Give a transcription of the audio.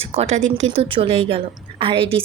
কটা দিন কিন্তু চলেই গেল। আর এই।